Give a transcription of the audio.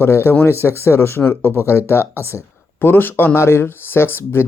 করে, তেমনি সেক্সে রসুনের উপকারিতা আছে। পুরুষ ও নারীর সেক্স বৃদ্ধি।